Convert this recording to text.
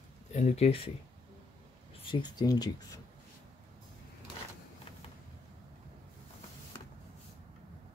And you can see 16 gigs.